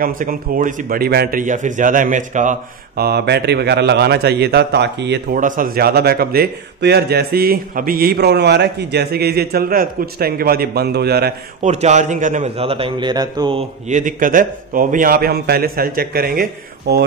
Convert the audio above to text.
कम से कम थोड़ी सी बड़ी बैटरी या फिर ज़्यादा mAh का बैटरी वगैरह लगाना चाहिए था ताकि ये थोड़ा सा ज़्यादा बैकअप दे। तो यार जैसे ही अभी यही प्रॉब्लम आ रहा है कि जैसे कि ये चल रहा है कुछ टाइम के बाद ये बंद हो जा रहा है और चार्जिंग करने में ज़्यादा टाइम ले रहा है, तो ये दिक्कत है। तो अभी यहाँ पे हम पहले सेल चेक करेंगे और।